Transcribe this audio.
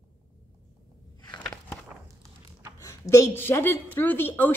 They jetted through the ocean.